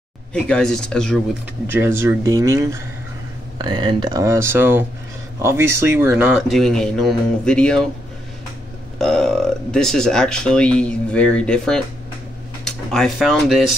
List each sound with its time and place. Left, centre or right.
0.3 s speech: centre
1.7 s speech: centre
8.9 s speech: centre